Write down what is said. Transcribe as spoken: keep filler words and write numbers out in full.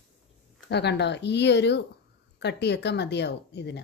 കണ്ടോ, ഈ ഒരു കട്ടിയൊക്കെ മതിയാവും ഇതിന്.